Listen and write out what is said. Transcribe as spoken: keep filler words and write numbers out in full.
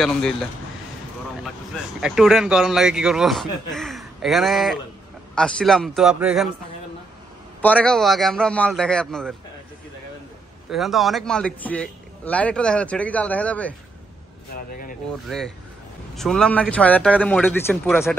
আলহামদুলিল্লাহ। একটু উঠেন, গরম লাগে কি করবো। এখানে আসছিলাম তো আপনি এখান পরে খাবো, আগে আমরা মাল দেখাই আপনাদের। তো এখানে তো অনেক মাল দেখছি, লাইট একটা দেখা যাচ্ছে, এটা কি জাল দেখা যাবে? ও রে, শুনলাম নাকি ছয় হাজার টাকা দিয়ে মডেল দিচ্ছেন পুরো সেট।